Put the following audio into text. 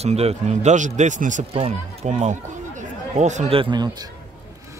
8-9 минути. Даже 10 не са пълни, по-малко. 8-9 минути.